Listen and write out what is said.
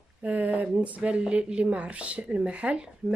بالنسبة اللي ما عرفش المحل.